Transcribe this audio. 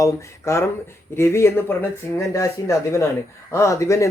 കാരണം രവി എന്ന് പറയുന്നത് ചിങ്ങൻ രാശിന്റെ അധിപനാണ്. ആ അധിപൻ.